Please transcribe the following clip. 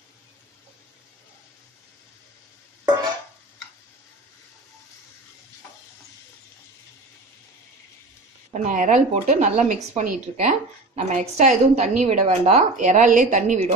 இப்போ நான் இறால் போட்டு நல்லா மிக்ஸ் பண்ணிகிட்ருக்கேன். நம்ம எக்ஸ்ட்ரா எதுவும் தண்ணி விட வேண்டாம், இறால்லே தண்ணி விடும்.